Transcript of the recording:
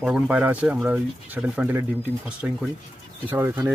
পর্বণ পায়রা আছে, আমরা ওই স্যাডেল ফ্যান্ডেলের ডিম টিম ফস্টারিং করি। এছাড়াও এখানে।